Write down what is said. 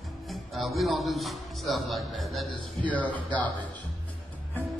We don't do stuff like that. That is pure garbage.